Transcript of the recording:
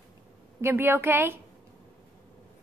You gonna be okay?